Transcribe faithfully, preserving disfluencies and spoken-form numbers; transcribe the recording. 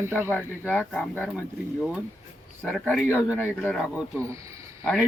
जनता पार्टीचा कामगार मंत्री येऊन सरकारी योजना इकडे राबवतो आणि.